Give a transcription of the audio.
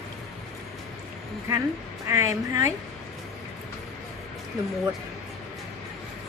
សំខាន់ផ្អែមហើយល្មួត។